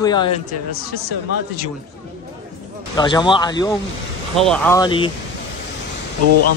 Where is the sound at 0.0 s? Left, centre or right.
Centre.